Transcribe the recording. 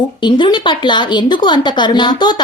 ఇంద్రుని పట్ల ఎందుకు అంత కరుణ? ఎంతో.